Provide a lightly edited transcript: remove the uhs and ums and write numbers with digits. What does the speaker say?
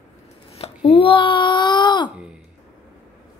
우와.